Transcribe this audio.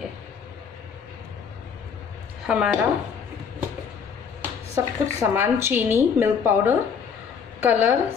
हमारा सब कुछ सामान, चीनी, milk powder, colour.